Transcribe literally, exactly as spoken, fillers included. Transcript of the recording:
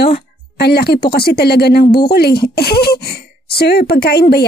Ang laki po kasi talaga ng bukol eh. Sir, pagkain ba yan?